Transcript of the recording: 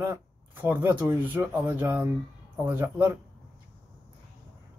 Forvet oyuncusu alacaklar.